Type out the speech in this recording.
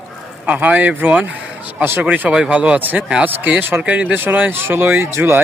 Hi everyone, আশা করি সবাই ভালো আছে। হ্যাঁ, আজকে সরকারি নির্দেশনায় 16ই জুলাই।